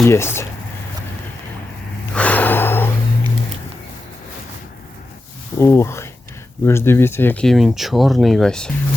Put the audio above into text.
Єсть. Ух, ви ж дивіться, який він чорний весь.